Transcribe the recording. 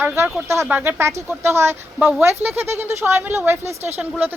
Burger করতে হয়, burger patty করতে হয়, বা ওয়েফলে খেতে কিন্তু সবাই মিলে ওয়েফলে স্টেশনগুলোতে।